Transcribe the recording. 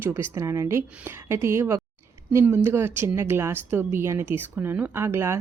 చూపిస్తున్నానండి. అయితే నేను ముందుగా చిన్న గ్లాస్తో బియ్యాన్ని తీసుకున్నాను. ఆ గ్లాస్.